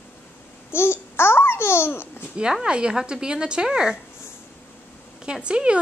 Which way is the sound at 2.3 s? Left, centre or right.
Centre.